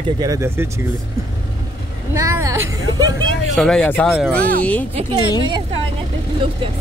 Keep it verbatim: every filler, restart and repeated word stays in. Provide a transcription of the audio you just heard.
¿Qué quieres decir, Chiqui? Nada. Solo ella sabe, ¿va? Sí, es que ella estaba en este estilo usted.